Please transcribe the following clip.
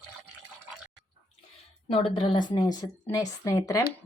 ನೋಡಿದ್ರಲ್ಲ ಸ್ನೇಹಿತರೆ.